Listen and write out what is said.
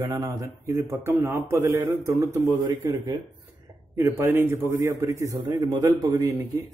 கணநாதன். இது பக்கம் 40லேருந்து 99 வரைக்கும் இருக்குது. இது 15 பகுதியாக பிரித்து சொல்கிறேன். இது முதல் பகுதி இன்னைக்கு.